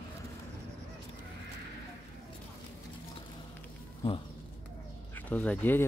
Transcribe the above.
О, что за дерево?